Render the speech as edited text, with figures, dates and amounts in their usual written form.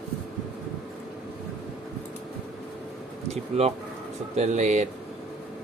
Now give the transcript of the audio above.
คลิปล็อกสเตนเลส